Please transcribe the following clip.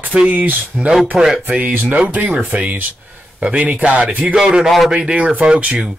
Fees, no prep fees, no dealer fees of any kind. If you go to an RV dealer, folks, you